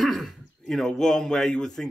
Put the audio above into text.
You know, warm where you would think